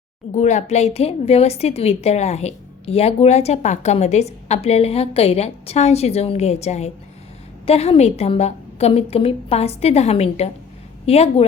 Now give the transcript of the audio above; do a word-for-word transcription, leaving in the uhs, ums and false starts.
गूळ आपला इथे व्यवस्थित वितळला आहे. या गुळाच्या पाकामध्येच आपल्याला ह्या कैऱ्या छान शिजवून घ्यायच्या आहेत. तर हा मेथांबा कमीत कमी पाच ते दहा मिनटं या गुळा.